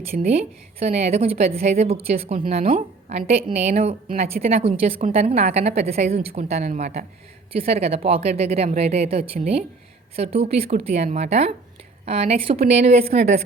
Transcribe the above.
వచ్చింది. సో నేనైతే కొంచెం పెద్ద సైజే బుక్ చేసుకుంటున్నాను. అంటే నేను నచ్చితే నాకు ఉంచేసుకుంటానికి నాకన్నా పెద్ద సైజు ఉంచుకుంటాను అనమాట. చూసారు కదా, పాకెట్ దగ్గర ఎంబ్రాయిడరీ అయితే వచ్చింది. సో 2 పీస్ కుర్తీ అనమాట. నెక్స్ట్ ఇప్పుడు నేను వేసుకున్న డ్రెస్.